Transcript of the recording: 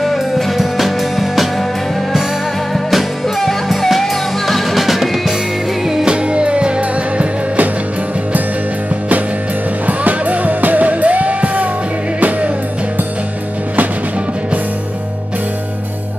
But I am I dreaming? I don't belong here.